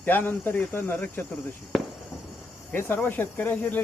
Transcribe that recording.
त्यानंतर येतं नरक चतुर्दशी. हे सर्व शेतकऱ्याशी.